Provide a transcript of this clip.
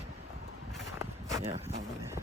Як там вони?